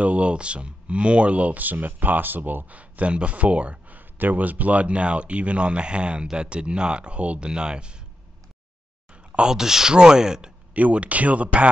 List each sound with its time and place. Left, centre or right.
0.0 s speech: right
9.1 s a sound: right
9.5 s speech: centre
10.7 s speech: right